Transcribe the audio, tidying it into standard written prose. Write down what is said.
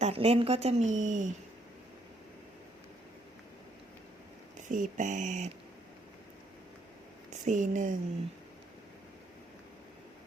ตัดเล่นก็จะมี 48 41